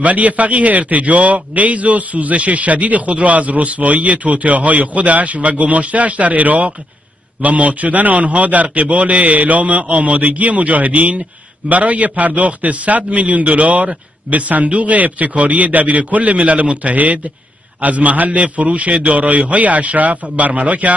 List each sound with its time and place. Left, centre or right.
0.0 s a man's voice: right